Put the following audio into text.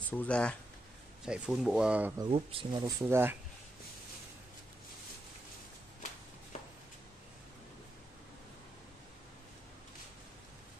Suza chạy full bộ group Shimano Suza.